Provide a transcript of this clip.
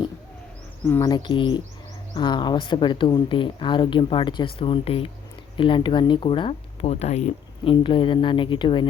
మనకి అవస్థ పెడుతూ ఉంటే, ఆరోగ్యం పాడు చేస్తూ ఉంటే ఇలాంటివన్నీ కూడా పోతాయి. ఇంట్లో ఏదన్నా నెగిటివ్.